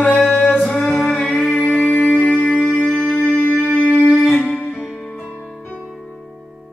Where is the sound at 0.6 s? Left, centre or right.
Centre.